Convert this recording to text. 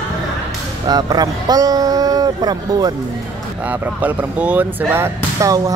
បាទ7 9បាទ7 9សេវាទៅ។